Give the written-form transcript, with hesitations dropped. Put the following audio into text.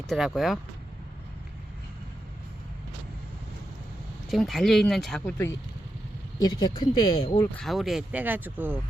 있더라고요. 지금 달려있는 자구도 이렇게 큰데 올 가을에 떼가지고.